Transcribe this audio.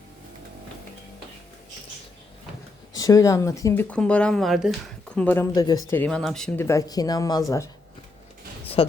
Şöyle anlatayım. Bir kumbaram vardı. Kumbaramı da göstereyim. Anam şimdi belki inanmazlar.